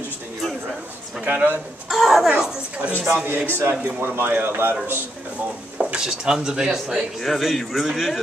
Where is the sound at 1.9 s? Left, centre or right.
Centre.